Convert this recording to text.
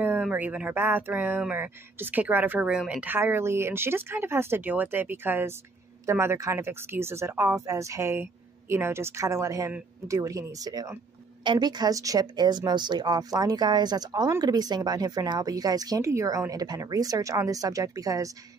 Or even her bathroom, or just kick her out of her room entirely. And she just kind of has to deal with it because the mother kind of excuses it off as, hey, you know, just kind of let him do what he needs to do. And because Chip is mostly offline, you guys, that's all I'm going to be saying about him for now. But you guys can do your own independent research on this subject because